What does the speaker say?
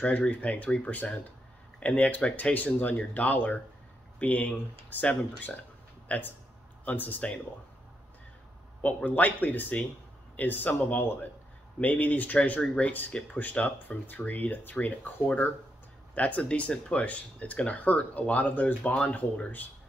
Treasuries paying 3%, and the expectations on your dollar being 7%. That's unsustainable. What we're likely to see is some of all of it. Maybe these treasury rates get pushed up from 3 to 3.25. That's a decent push. It's going to hurt a lot of those bond holders.